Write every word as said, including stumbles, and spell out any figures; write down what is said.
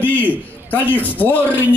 Каліфорнія.